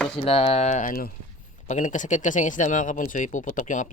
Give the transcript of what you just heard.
Sila ano, pag nagkasakit kasi ang isda mga kapunsoy, puputok yung.